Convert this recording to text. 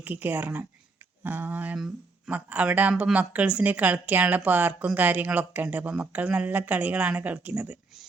കയറണം. അവിടെ ആകുമ്പം മക്കൾസിന് കളിക്കാനുള്ള പാർക്കും കാര്യങ്ങളൊക്കെ ഉണ്ട്. അപ്പം മക്കൾ നല്ല കളികളാണ് കളിക്കുന്നത്.